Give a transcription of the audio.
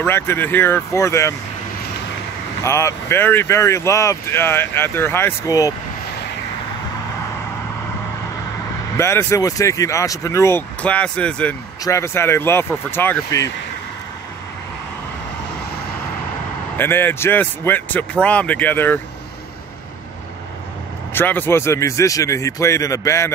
Erected it here for them. Very, very loved at their high school. Madison was taking entrepreneurial classes and Travis had a love for photography. And they had just went to prom together. Travis was a musician and he played in a band.